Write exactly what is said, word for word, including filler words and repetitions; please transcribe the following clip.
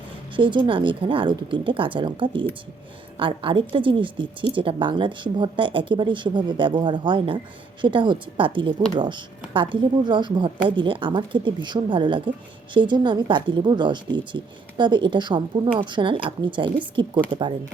সেই জন্য আমি এখানে আরও দু তিনটে কাঁচা লঙ্কা দিয়েছি। আর আরেকটা জিনিস দিচ্ছি যেটা বাংলাদেশি ভর্তায় একেবারেই সেভাবে ব্যবহার হয় না, সেটা হচ্ছে পাতিলেবুর রস। পাতিলেবুর রস ভর্তায় দিলে আমার খেতে ভীষণ ভালো লাগে, সেই জন্য আমি পাতিলেবুর রস দিয়েছি। তবে এটা সম্পূর্ণ অপশনাল, আপনি চাইলে স্কিপ করতে পারেন।